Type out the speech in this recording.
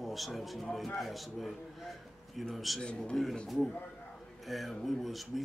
Paul Sampson, you know, he passed away. You know what I'm saying? But we were in a group, and we